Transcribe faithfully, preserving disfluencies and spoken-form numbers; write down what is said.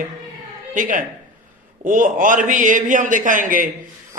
ठीक है। वो और भी ये भी हम दिखाएंगे।